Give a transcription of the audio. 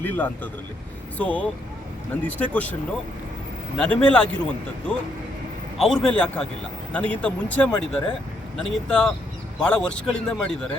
ಇರಲಿಲ್ಲ ಅಂಥದ್ರಲ್ಲಿ. ಸೊ ನಂದು ಇಷ್ಟೇ ಕ್ವಶನ್ನು, ನನ್ನ ಮೇಲೆ ಆಗಿರುವಂಥದ್ದು ಅವ್ರ ಮೇಲೆ ಯಾಕಾಗಿಲ್ಲ? ನನಗಿಂತ ಮುಂಚೆ ಮಾಡಿದ್ದಾರೆ, ನನಗಿಂತ ಭಾಳ ವರ್ಷಗಳಿಂದ ಮಾಡಿದ್ದಾರೆ.